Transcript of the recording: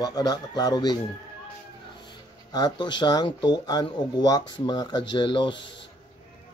Wa kada klaro bing. Ato siyang tuan og wax mga kajelos.